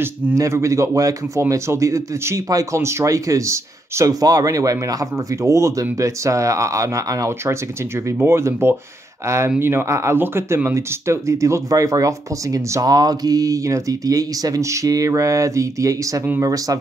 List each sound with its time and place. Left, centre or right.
0.4 s speech: right
7.4 s speech: right